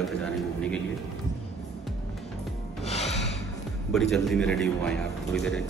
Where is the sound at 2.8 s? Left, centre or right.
Centre.